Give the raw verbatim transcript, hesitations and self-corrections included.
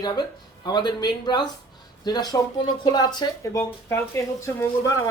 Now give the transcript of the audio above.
যাবেন। আমাদের main branch যেটা সম্পূর্ণ খোলা আছে এবং কালকে হচ্ছে মঙ্গলবার।